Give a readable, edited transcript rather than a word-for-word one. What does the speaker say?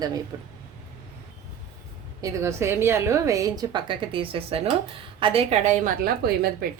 ఇప్పుడు ఇదిగో సేమియాలు వేయించి పక్కకి తీసేసాను. అదే కడాయి మరలా పొయ్యి మీద.